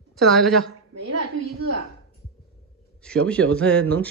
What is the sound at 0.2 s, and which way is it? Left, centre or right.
Speech, centre.